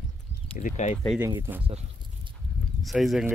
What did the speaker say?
ಇದು ಕಾಯಿ ಸೈಜ್ ಹೆಂಗೈತೆ ನೋಡಿ ಸರ್. ಸೈಜ್ ಹೆಂಗೆ.